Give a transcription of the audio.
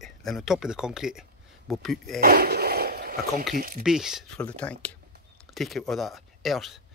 Then on top of the concrete, we'll put a concrete base for the tank. Take out all that earth.